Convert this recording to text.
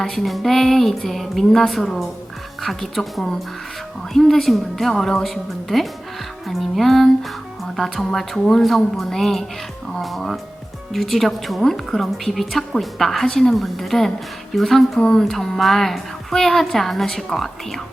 하시는데 이제 민낯으로 가기 조금 힘드신 분들, 어려우신 분들, 아니면 나 정말 좋은 성분의 유지력 좋은 그런 비비 찾고 있다 하시는 분들은 이 상품 정말 후회하지 않으실 것 같아요.